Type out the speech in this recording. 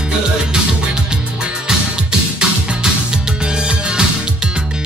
Good.